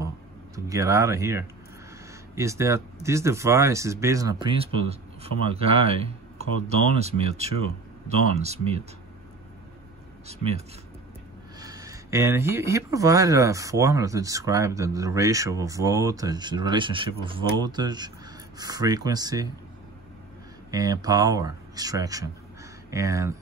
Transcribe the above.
To get out of here is that this device is based on a principle from a guy called Don Smith too. Don Smith. And he provided a formula to describe the ratio of voltage, the relationship of voltage, frequency, and power extraction. And